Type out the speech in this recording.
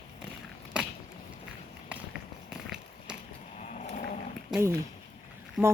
นี่